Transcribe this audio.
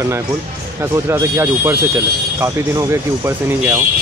करना है पुल। मैं सोच रहा था कि आज ऊपर से चले, काफ़ी दिन हो गए कि ऊपर से नहीं गया हूँ।